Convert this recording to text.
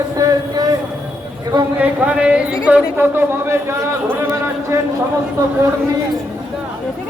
এবং এখানে ইতস্ততভাবে যারা ঘুরে বেড়াচ্ছেন সমস্ত কর্মী।